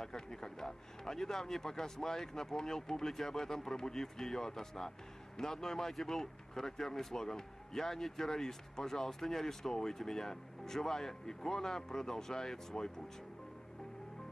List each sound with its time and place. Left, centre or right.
0.0 s speech: centre